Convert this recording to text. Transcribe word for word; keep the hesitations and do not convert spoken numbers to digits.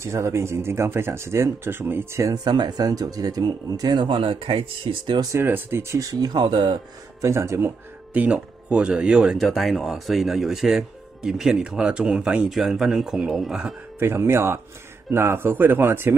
七十二的变形金刚分享时间，这是我们一千三百三十九期的节目。我们今天的话呢，开启 Steel Series 第七十一号的分享节目，Dino，或者也有人叫 Dino 啊，所以呢，有一些影片里头它的中文翻译居然翻成恐龙啊，非常妙啊。那和会的话呢，前面。